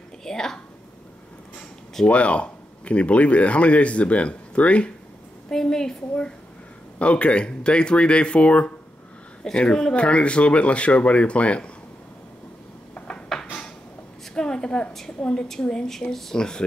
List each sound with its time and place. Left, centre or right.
0.2 s a woman's voice: centre
2.0 s speech: left
5.5 s speech: centre
12.9 s a sound: centre
14.3 s a sound: centre
15.1 s speech: centre